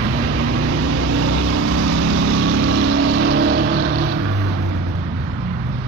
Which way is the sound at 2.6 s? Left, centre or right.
Right.